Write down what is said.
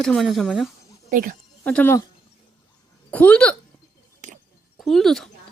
잠깐만요, 잠깐만요. 내가. 아, 잠깐만. 골드! 골드.